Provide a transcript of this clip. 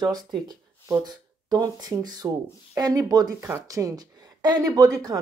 Just take, but don't think so. Anybody can change. Anybody can.